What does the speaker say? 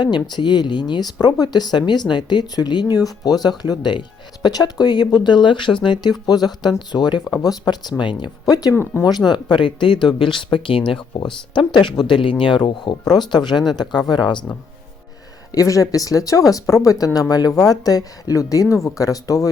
Цієї лінії спробуйте самі знайти цю лінію в позах людей. Спочатку її буде легше знайти в позах танцорів або спортсменів. Потім можна перейти до більш спокійних поз. Там теж буде лінія руху, просто вже не така виразна. І вже після цього спробуйте намалювати людину, використовуючи